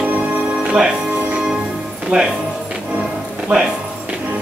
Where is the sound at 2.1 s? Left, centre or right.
Centre.